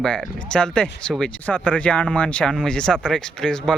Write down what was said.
बर, चालतंय, शुभेच्छा. साताराची आणमान शान म्हणजे सातारा एक्सप्रेस.